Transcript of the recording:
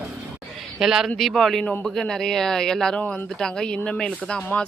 எல்லாரும் தீபாவளி நோம்புக்கு நிறைய எல்லாரும் வந்துட்டாங்க. இன்னமேலுக்கு தான் அம்மா.